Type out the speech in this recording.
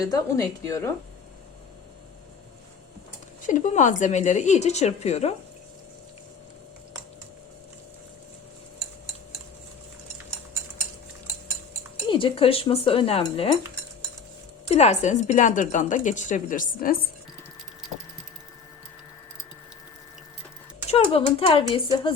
Da un ekliyorum. Şimdi bu malzemeleri iyice çırpıyorum. İyice karışması önemli. Dilerseniz blenderdan da geçirebilirsiniz. Çorbamın terbiyesi hazır.